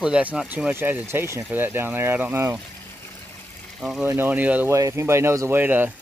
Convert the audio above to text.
Hopefully that's not too much agitation for that down there. I don't know. I don't really know any other way. If anybody knows a way to